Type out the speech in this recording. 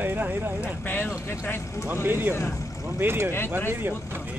Mira, mira, mira. ¿Qué pedo? ¿Qué traes, puto? One video. One video, one ¿Qué traes, video. Puto?